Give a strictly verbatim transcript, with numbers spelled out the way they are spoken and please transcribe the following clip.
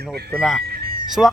Sinuot ko na. Swak.